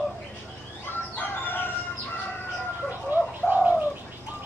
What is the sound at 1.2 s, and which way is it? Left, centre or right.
Crowing, left.